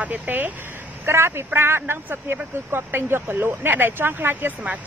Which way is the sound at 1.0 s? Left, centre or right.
Right.